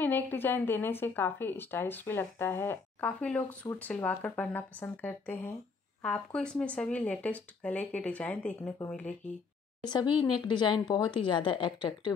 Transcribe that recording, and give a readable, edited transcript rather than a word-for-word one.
नेक design देने से काफ़ी स्टाइलिश भी लगता है। काफ़ी लोग सूट सिलवा कर पहनना पसंद करते हैं। आपको इसमें सभी लेटेस्ट गले के डिजाइन देखने को मिलेगी। सभी नेक डिजाइन बहुत ही ज़्यादा अट्रैक्टिव।